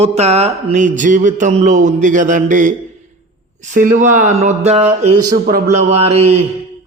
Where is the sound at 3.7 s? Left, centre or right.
Right.